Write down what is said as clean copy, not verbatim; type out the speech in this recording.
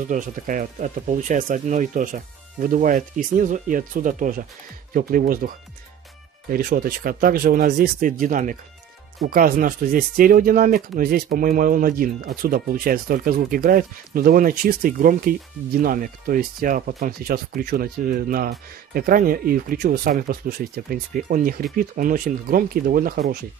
Тоже такая вот, это получается одно и то же. Выдувает и снизу, и отсюда тоже теплый воздух. Решеточка. Также у нас здесь стоит динамик. Указано, что здесь стереодинамик, но здесь, по-моему, он один. Отсюда, получается, только звук играет, но довольно чистый, громкий динамик. То есть я потом сейчас включу на экране и включу, вы сами послушаете. В принципе, он не хрипит, он очень громкий, довольно хороший.